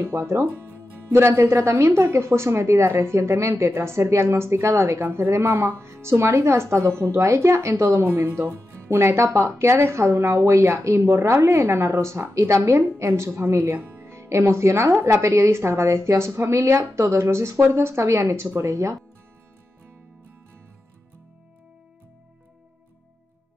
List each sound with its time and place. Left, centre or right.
0.3 s speech: right
13.7 s speech: right